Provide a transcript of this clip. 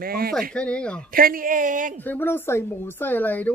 แม่ ใส่แค่นี้เหรอ แค่นี้เอง ฉันไม่ต้องใส่หมูใส่อะไรด้วย